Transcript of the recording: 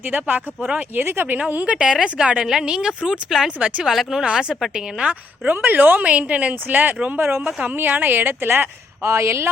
தான் பார்க்க போகிறோம். எதுக்கு அப்படின்னா, உங்கள் டெர்ரஸ் கார்டனில் நீங்கள் ஃப்ரூட்ஸ் பிளான்ட்ஸ் வச்சு வளர்க்கணும்னு ஆசைப்பட்டீங்கன்னா, ரொம்ப லோ மெயின்டெனன்ஸில், ரொம்ப ரொம்ப கம்மியான இடத்துல எல்லா